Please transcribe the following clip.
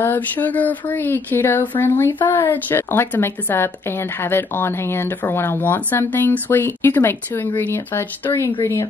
Of sugar-free, keto-friendly fudge. I like to make this up and have it on hand for when I want something sweet. You can make 2-ingredient fudge, 3-ingredient